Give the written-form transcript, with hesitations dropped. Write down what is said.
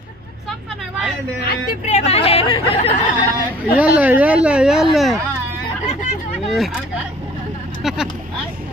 संपन्न अति प्रेम आहे. येले येले येले.